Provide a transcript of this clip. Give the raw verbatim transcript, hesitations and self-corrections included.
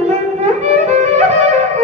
(no speech)